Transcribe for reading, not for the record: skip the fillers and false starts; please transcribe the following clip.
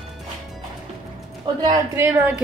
Otra crema que